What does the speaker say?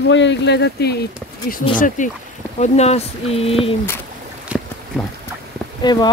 Voljeli gledati i slušati od nas i evo.